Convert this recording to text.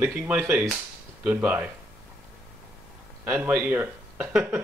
Licking my face goodbye. And my ear.